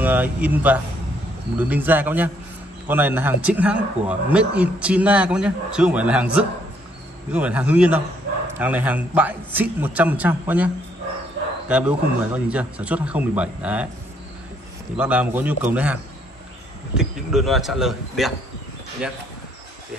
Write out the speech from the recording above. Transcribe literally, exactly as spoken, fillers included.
In vàng, một đường đinh da các bác nhé. Con này là hàng chính hãng của Made in China các bác nhé, chứ không phải là hàng dựng, chứ không phải là hàng Hưng Yên đâu. Hàng này hàng bãi xịn một trăm phần trăm các bác nhé. ca bê không mười các bác nhìn chưa, sản xuất hai không một bảy đấy. Thì bác nào mà có nhu cầu lấy hàng, thích những đôi loa trả lời đẹp nhé, thì